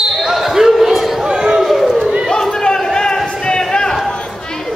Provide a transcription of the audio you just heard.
Post it on the mat and stand up.